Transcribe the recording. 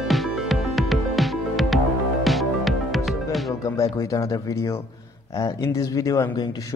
What's up guys, welcome back with another video, and in this video I'm going to show